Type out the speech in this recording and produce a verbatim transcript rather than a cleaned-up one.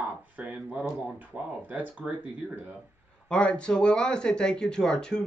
Fan, let alone twelve. That's great to hear, though. All right, so we want to say thank you to our two.